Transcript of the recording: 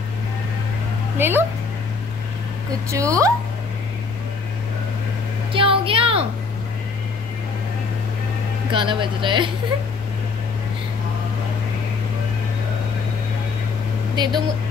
ले लो कुचू, क्या हो गया? गाना बज रहा है। दे दो।